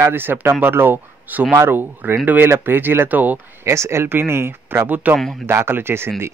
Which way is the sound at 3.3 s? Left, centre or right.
Right.